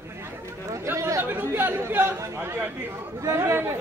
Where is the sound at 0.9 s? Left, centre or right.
Right.